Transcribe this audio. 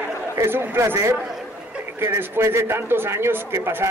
Es un placer que después de tantos años que pasaron.